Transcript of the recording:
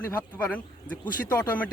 আপনি ভাবতে পারেন যে কুশি তো অটোমেটিক।